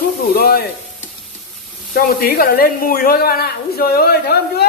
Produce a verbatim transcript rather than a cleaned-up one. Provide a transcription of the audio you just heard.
Chút đủ rồi. Cho một tí gọi là lên mùi thôi các bạn ạ. Úi giời ơi, thơm chưa?